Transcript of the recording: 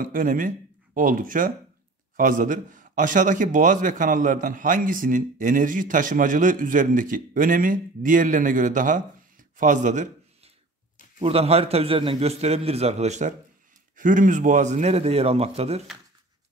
Önemi oldukça fazladır. Aşağıdaki boğaz ve kanallardan hangisinin enerji taşımacılığı üzerindeki önemi diğerlerine göre daha fazladır? Buradan harita üzerinden gösterebiliriz arkadaşlar. Hürmüz Boğazı nerede yer almaktadır?